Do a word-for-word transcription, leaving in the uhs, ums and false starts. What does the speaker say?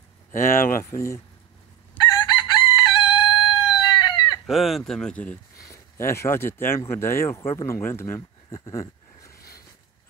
É água fria. Canta, meu querido. É choque térmico, daí o corpo não aguenta mesmo.